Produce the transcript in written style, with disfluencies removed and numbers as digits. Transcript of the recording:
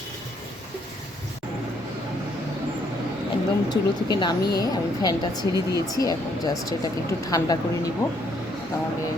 একদম চুলো থেকে নামিয়ে আমি ফ্যানটা ছেড়ে দিয়েছি। এখন জাস্ট এটাকে একটু ঠান্ডা করে নিব, তাহলে।